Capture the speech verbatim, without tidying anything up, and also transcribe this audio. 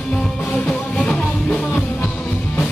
No, I do I never have you all alone.